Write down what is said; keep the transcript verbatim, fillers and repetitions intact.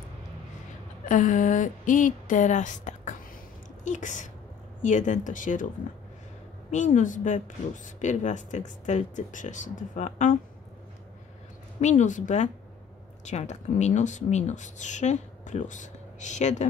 Yy, I teraz tak, x jeden to się równa minus b plus pierwiastek z delty przez dwa a minus b, czyli mam tak, minus, minus trzy plus siedem.